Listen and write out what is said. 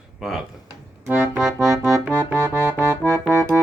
Malta.